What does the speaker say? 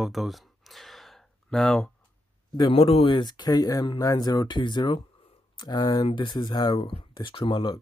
Of those. Now, the model is KM9020, and this is how this trimmer looks.